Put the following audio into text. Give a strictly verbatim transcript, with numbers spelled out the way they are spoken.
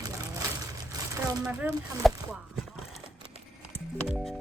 เดี๋ยว เรามาเริ่มทำดีกว่า